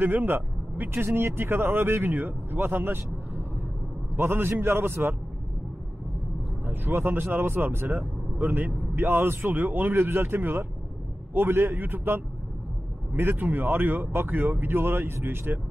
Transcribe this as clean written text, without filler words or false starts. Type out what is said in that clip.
Demiyorum da bütçesinin yettiği kadar arabaya biniyor. Şu vatandaşın bile arabası var. Yani şu vatandaşın arabası var mesela. Örneğin bir arızası oluyor. Onu bile düzeltemiyorlar. O bile YouTube'dan medet umuyor, arıyor, bakıyor, videolara izliyor işte.